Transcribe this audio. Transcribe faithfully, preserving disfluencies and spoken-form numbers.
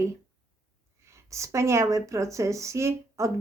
Wspaniałe procesje.